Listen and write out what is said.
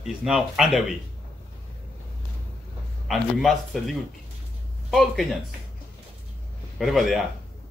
Is now underway. And we must salute all Kenyans, wherever they are.